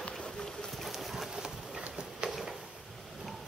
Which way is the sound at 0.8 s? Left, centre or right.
Centre.